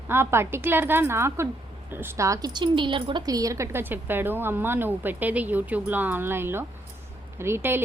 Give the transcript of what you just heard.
పర్టికులర్గా నాకు స్టాక్ ఇచ్చిన డీలర్ కూడా క్లియర్ కట్గా చెప్పాడు, అమ్మ నువ్వు పెట్టేది యూట్యూబ్లో ఆన్లైన్లో రీటైల్.